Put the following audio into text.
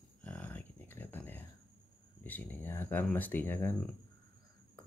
Nah, gini kelihatan ya. Di sininya kan mestinya kan.